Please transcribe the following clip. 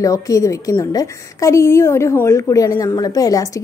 Lock ചെയ്ത് വെക്കുന്നുണ്ട്. കാര്യം ഈ ഒരു ഹോളിൽ കൂടിയാണ് നമ്മളിപ്പോൾ എലാസ്റ്റിക്.